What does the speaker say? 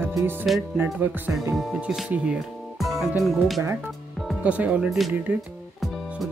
Reset network setting, which you see here, and then go back because I already did it. So